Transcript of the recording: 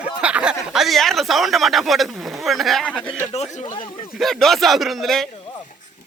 அது யாரில் சவுண்ட் மாட்டா போட்டது? டோசா இருந்துலே.